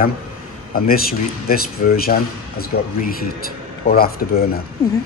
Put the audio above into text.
And this version has got reheat or afterburner.